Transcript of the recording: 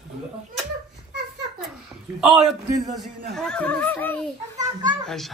يا ابن اللذينه. إيه؟